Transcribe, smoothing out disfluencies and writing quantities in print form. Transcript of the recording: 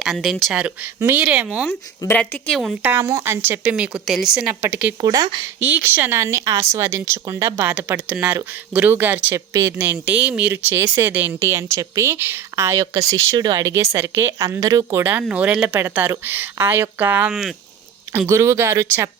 అందించారు. మీరేమో బ్రతికి ఉంటాము అని చెప్పి మీకు తెలిసినప్పటికీ కూడా ఈ క్షణాన్ని ఆస్వాదించకుండా బాధపడుతున్నారు. గురువుగారు చెప్పేదేంటి, మీరు చేసేదేంటి అని చెప్పి ఆ యొక్క శిష్యుడు అడిగేసరికి అందరూ కూడా నోరెళ్ళ పెడతారు. ఆ యొక్క గురువుగారు.